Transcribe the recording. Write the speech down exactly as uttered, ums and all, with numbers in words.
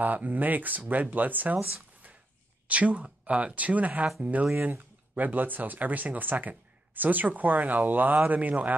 Uh, makes red blood cells, two, uh, two and a half million red blood cells every single second. So it's requiring a lot of amino